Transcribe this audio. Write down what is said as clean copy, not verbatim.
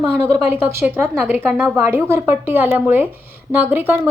महानगरपालिका क्षेत्रात नागरिकांना वाढीव घरपट्टी आल्यामुळे नागरिकांमध्ये.